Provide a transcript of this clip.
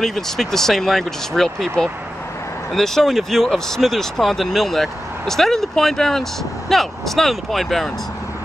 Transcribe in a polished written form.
Even speak the same language as real people. And they're showing a view of Smithers Pond and Millneck. Is that in the Pine Barrens? No, it's not in the Pine Barrens.